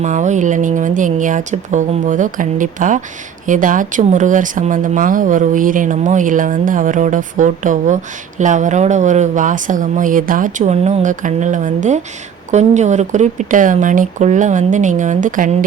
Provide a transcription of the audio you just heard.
இல்லை நீங்கள் வந்து எங்கேயாச்சும் போகும்போதோ கண்டிப்பாக ஏதாச்சும் முருகர் சம்மந்தமாக ஒரு உயிரினமோ இல்லை வந்து அவரோட ஃபோட்டோவோ இல்லை அவரோட ஒரு வாசகமோ ஏதாச்சும் ஒன்று உங்கள் கண்ணில் வந்து கொஞ்சம் ஒரு குறிப்பிட்ட மணிக்குள்ளே வந்து நீங்கள் வந்து.